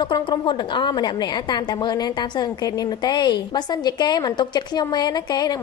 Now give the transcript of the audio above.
ក្នុងក្រុមហ៊ុនទាំងអស់ម្នាក់ម្នាក់តាមតែមើលនាងតាមស៊ើបអង្កេតនាងនោះទេបើសិនជាគេមិនទុកចិត្តខ្ញុំមែនណាគេនឹង។